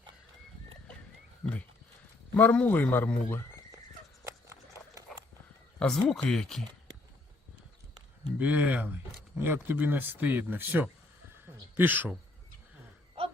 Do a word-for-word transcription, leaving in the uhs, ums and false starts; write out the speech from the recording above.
Ди. Мармули й мармули. А звуки які? Білий, як тобі не стидно. Все, пішов.